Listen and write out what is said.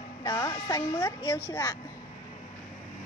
Đó, xanh mướt yêu chưa ạ?